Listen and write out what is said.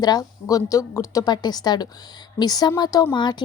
గొంతు గుర్తుపట్టేస్తాడు. మిస్సమ్మతో.